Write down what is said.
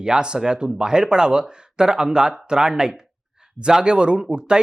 या सगळ्यातून बाहेर पडावं तर अंगात त्राण नाही, जागेवरून उठताही.